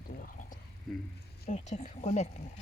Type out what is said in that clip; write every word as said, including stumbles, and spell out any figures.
Örtek gömek.